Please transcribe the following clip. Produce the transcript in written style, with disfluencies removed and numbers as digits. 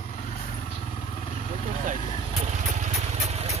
(no speech)